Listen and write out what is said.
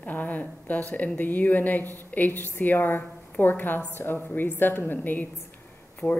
that in the UNHCR forecast of resettlement needs for